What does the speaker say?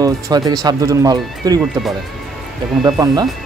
6 থেকে 7 ডজন মাল তৈরি করতে পারে, এটা কোনো ব্যাপার না।